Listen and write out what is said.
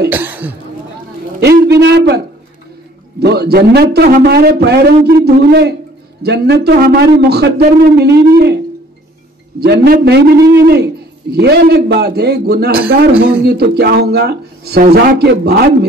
इस बिना पर तो जन्नत तो हमारे पैरों की धूल है, जन्नत तो हमारी मुक़द्दर में मिली हुई है, जन्नत नहीं मिली हुई नहीं। ये अलग बात है, गुनाहगार होंगे तो क्या होगा, सजा के बाद।